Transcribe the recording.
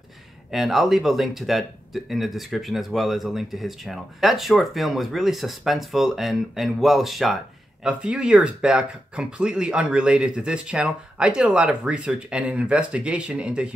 And I'll leave a link to that in the description as well as a link to his channel. That short film was really suspenseful and well shot. A few years back, completely unrelated to this channel, I did a lot of research and an investigation into